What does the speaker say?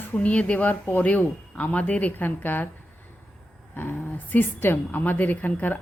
শুনিয়ে দেওয়ার পরেও আমাদের এখানকার সিস্টেম, আমাদের এখানকার